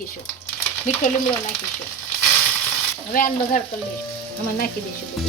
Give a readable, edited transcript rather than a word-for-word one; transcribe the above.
મીઠો લીમડો નાખીશું. હવે આને વઘાર કરી લઈશું. આમાં નાખી દઈશું બધું.